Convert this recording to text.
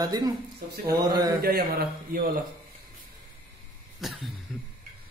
दिन। सबसे और क्या है हमारा ये वाला।